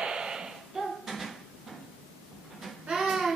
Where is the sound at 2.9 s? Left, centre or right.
Centre.